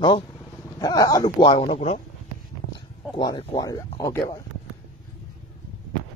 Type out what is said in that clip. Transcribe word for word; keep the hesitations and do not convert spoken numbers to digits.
နော်။အဲ့အဲ့လိုကွာတယ်ပေါ့နော်ကိုနော်။ကွာတယ်ကွာတယ်ဗျ။ဟုတ်ကဲ့ပါ။